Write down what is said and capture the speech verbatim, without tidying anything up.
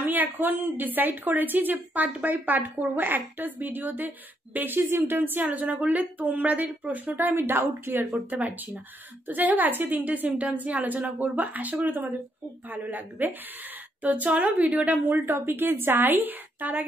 আমি এখন ডিসাইড করেছি যে part by part করব। একটা ভিডিওতে বেশি সিমটমস নিয়ে আলোচনা করলে তোমাদের প্রশ্নটা আমি ডাউট ক্লিয়ার করতে পারছি না। তো যাই হোক, আজকে তিনটে সিমটমস নিয়ে আলোচনা করব, আশা করি তোমাদের খুব ভালো লাগবে। তো চলো ভিডিওটা মূল টপিকে যাই। তার আগে।